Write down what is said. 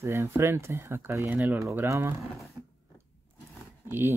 De enfrente, acá viene el holograma y